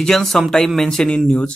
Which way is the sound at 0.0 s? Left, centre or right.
Centre.